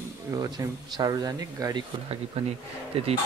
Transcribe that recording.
यो चाहिँ सार्वजनिक गाडीको लागि पनि त्यति।